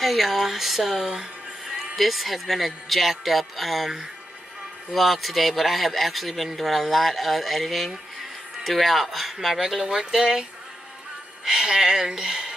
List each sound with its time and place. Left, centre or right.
0.0 s speech: centre
11.4 s speech: centre